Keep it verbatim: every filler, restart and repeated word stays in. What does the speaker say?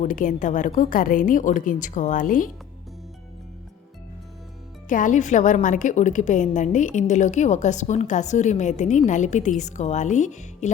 ఉడికేంత వరకు కర్రీని ఉడికించుకోవాలి. క్యాలీఫ్లవర్ మనకి ఉడికిపోయిందండి. ఇందులోకి ఒక స్పూన్ కసూరి మేతిని నలిపి తీసుకోవాలి. ఇలా.